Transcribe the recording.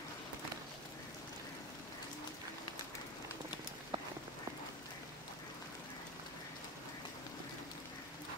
(no speech)